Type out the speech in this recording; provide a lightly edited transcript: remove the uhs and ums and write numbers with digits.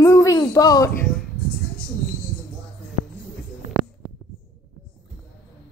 Moving boat.